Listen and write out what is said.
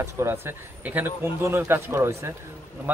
কাজ করা আছে, এখানে কুন্দনের কাজ করা হয়েছে।